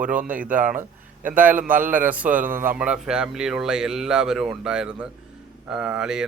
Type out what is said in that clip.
ഓരോന്ന് ഇതാണ്. എന്തായാലും നല്ല രസമായിരുന്നു. നമ്മുടെ ഫാമിലിയിലുള്ള എല്ലാവരും ഉണ്ടായിരുന്നു. അളിയൻ.